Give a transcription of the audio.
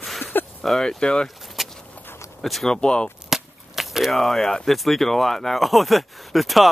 All right, Taylor. It's gonna blow. Oh yeah, it's leaking a lot now. Oh, the top.